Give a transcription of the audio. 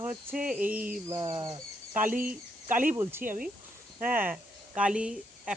হচ্ছে এই কালী, কালী বলছি আমি, হ্যাঁ, কালী।